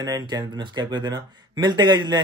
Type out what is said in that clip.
And channel को subscribe कर देना। मिलते हैं।